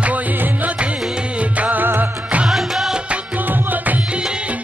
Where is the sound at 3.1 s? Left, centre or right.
Right.